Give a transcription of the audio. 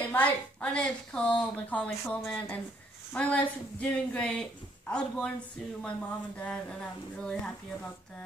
My name's Cole, they call me Coleman, and my life is doing great. I was born to my mom and dad, and I'm really happy about that.